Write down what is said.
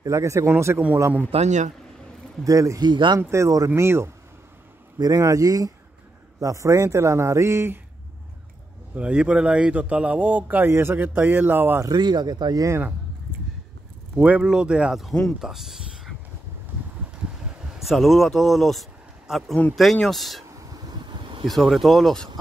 Es la que se conoce como la montaña del gigante dormido. Miren allí la frente, la nariz. Por allí por el ladito está la boca y esa que está ahí es la barriga que está llena. Pueblo de Adjuntas. Saludo a todos los adjunteños y sobre todo los